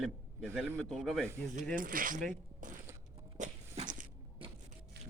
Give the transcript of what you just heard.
Gezelim mi Tolga Bey? Gezelim Tekin Bey.